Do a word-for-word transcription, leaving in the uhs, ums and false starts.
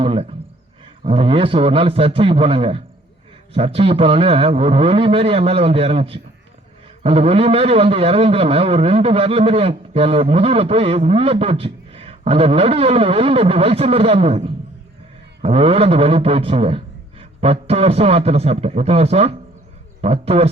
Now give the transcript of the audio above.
முடியல. அந்த இயேசு ஒரு நாள் சர்ச்சைக்கு போனாங்க. சர்ச்சைக்கு போனோடனே ஒரு ஒளி மாரி என் மேலே வந்து இறங்குச்சு. அந்த ஒளி மாதிரி வந்து இறங்குனதுலாம ஒரு ரெண்டு விரல் மாரி என் என் முதுகுல போய் உள்ள போச்சு. அந்த நடு எலும்பு எலும்பு அப்படி வலிச்ச மாதிரி தான் இருந்தது. அதோட அந்த வலி போயிடுச்சுங்க. பத்து வருஷம் மாத்திரை சாப்பிட்டேன். எத்தனை வருஷம்? பத்து வருஷம்.